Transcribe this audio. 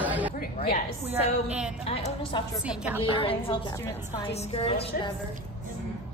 Right? Yes. We are in So I own a software company. I help students find scholarships. Never.